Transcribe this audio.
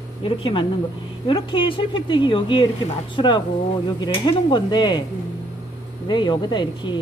이렇게 맞는 거. 이렇게 실핏뜨기 여기에 이렇게 맞추라고 여기를 해놓은 건데 왜 여기다 이렇게.